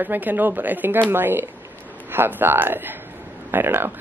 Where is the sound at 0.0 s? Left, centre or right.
Right.